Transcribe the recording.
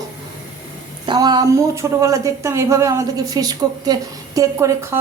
আমার আম্মু ছোটোবেলা দেখতাম এভাবে আমাদেরকে ফিশ কেক করে খাওয়া।